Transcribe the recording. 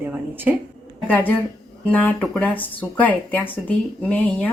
દેવાની છે. ગાજરના ટુકડા સુકાય ત્યાં સુધી મેં અહીંયા.